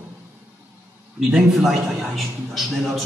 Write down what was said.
Und die denken vielleicht, ah ja, ich bin da schneller zu.